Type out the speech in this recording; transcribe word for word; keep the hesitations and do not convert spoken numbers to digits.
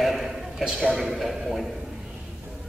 Has started at that point.